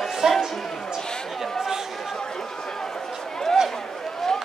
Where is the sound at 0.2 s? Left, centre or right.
Right.